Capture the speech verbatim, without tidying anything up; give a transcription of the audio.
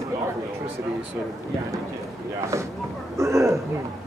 Electricity, so. Yeah.